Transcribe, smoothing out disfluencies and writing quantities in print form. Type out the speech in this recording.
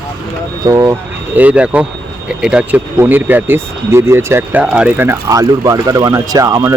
তো এই দেখো, এটা হচ্ছে পনির প্যাটিস দিয়ে দিয়েছে একটা, আর এখানে আলুর বার্গার বানাচ্ছে। আমরা।